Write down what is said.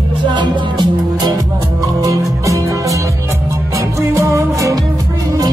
We want to be free.